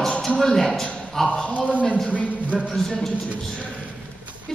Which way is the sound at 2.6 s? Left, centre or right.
Centre.